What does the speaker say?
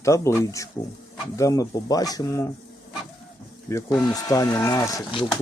Табличку, де ми побачимо, в якому стані наші.